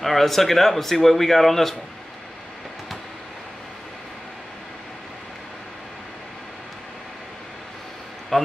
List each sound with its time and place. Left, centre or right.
0.0 s speech: centre
8.3 s a man's voice: centre